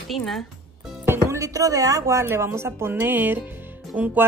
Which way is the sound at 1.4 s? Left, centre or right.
Right.